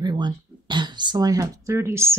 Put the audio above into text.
Everyone. So I have 36.